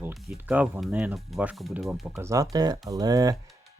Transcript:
Кітка, вони, ну, важко буде вам показати, але.